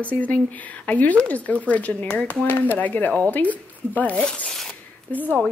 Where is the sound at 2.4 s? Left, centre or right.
Left.